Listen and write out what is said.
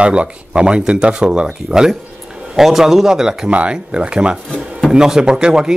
Aquí. Vamos a intentar soldar aquí, ¿vale? Otra duda de las que más, ¿eh? De las que más. No sé por qué, Joaquín,